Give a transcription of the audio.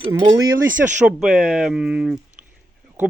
Молилися, щоб.